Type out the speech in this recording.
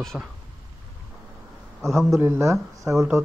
আলহামদুলিল্লাহ, ছাগলটা।